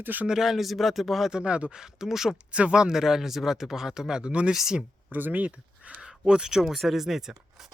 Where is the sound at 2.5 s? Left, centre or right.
Right.